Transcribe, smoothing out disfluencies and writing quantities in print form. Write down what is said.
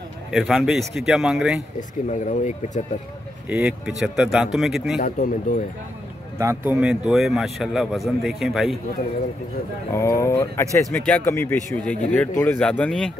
इरफान भाई, इसकी क्या मांग रहे हैं? इसकी मांग रहा हूँ 1.75। 1.75। दांतों में कितनी? दांतों में दो है। दांतों में दो है माशाल्लाह। वज़न देखें भाई। और अच्छा, इसमें क्या कमी पेशी हो जाएगी? रेट थोड़े ज़्यादा नहीं है?